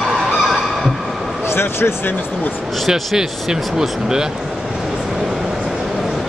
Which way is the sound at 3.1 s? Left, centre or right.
Centre.